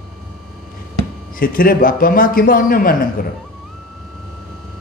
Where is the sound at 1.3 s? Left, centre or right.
Left.